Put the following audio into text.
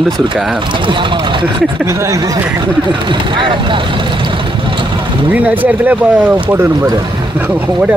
சுருக்கா மீன் அடிச்ச இடத்துல போட்டுக்கணும் பாரு. ஓடி.